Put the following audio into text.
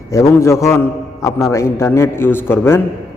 এবং যখন আপনারা ইন্টারনেট ইউজ করবেন,